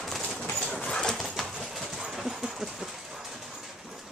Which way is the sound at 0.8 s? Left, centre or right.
Centre.